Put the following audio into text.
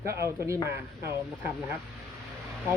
ก็เอาตัวนี้มาเอามาทำนะครับ